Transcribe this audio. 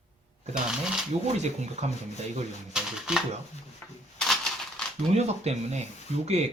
그 다음에 요걸 이제 공격하면 됩니다. 이걸 이용해서 이걸 끼고요. 요 녀석 때문에 요게.